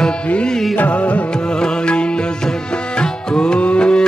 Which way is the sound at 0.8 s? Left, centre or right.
Left.